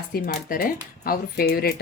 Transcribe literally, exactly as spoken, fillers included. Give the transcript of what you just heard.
ಮಾಡ್ತಾರೆ, ಅವ್ರ ಫೇವ್ರೇಟ್.